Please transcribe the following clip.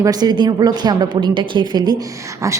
Anniversary দিন উপলক্ষে আমরা পুডিংটা খেয়ে ফেলি। আশা।